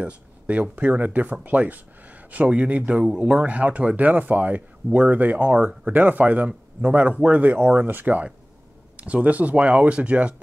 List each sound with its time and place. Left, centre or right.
0.0 s speech: right